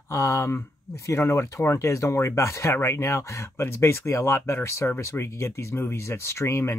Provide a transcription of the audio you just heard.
If you don't know what a torrent is, don't worry about that right now. But it's basically a lot better service where you can get these movies that stream.